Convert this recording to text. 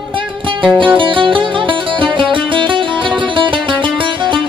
(no speech)